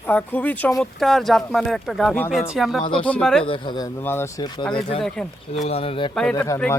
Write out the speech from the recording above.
খুবই চমৎকার জাতমানের একটা গাভী পেয়েছি আমরা প্রথমবারে। দেখা দেন মাদার শেপটা আর এই যে দেখেন। এই যে উলানের রেকটা ভাই, এটা দেখান।